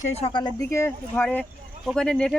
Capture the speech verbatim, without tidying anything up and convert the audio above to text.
সেই সকালের দিকে ঘরে ওখানে নেটে।